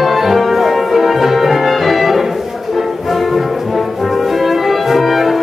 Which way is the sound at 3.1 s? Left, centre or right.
Centre.